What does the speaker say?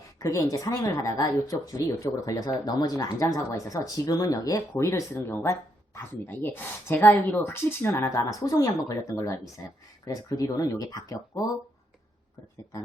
그게 이제 산행을 하다가 이쪽 줄이 이쪽으로 걸려서 넘어지는 안전사고가 있어서 지금은 여기에 고리를 쓰는 경우가 다수입니다. 이게 제가 알기로 확실치는 않아도 아마 소송이 한번 걸렸던 걸로 알고 있어요. 그래서 그 뒤로는 이게 바뀌었고 그렇게 됐다는.